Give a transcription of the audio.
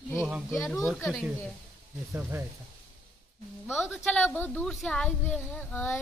वो हमको जरूर बहुत खुशी करेंगे। होती है। ये सब है ऐसा। बहुत अच्छा लगा, बहुत दूर से आए हुए हैं और।